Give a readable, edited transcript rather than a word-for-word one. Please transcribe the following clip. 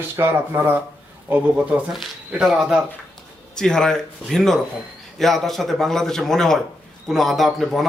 আবিষ্কার আপনারা অবগত আছেন। এটার আদার চেহারায় ভিন্ন রকম। এ আদার সাথে বাংলাদেশে মনে হয় কোনো আদা আপনি।